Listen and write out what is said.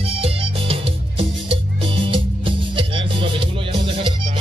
A ver si Papi Chulo ya nos deja cantar.